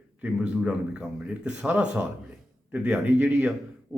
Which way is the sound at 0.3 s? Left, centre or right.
Centre.